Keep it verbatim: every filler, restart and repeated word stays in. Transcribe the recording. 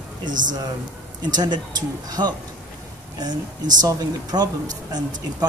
Is um, intended to help and in solving the problems and impact.